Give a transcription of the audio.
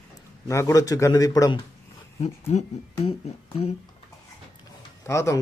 నాకు కూడా వచ్చు గన్ను తిప్పడం. తాగుతాం.